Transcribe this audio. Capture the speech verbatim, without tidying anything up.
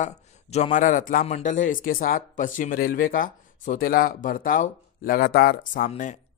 जो हमारा रतलाम मंडल है, इसके साथ पश्चिम रेलवे का सौतेला बर्ताव लगातार सामने।